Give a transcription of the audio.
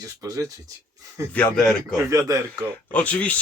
Idziesz pożyczyć. Wiaderko. Wiaderko. Oczywiście.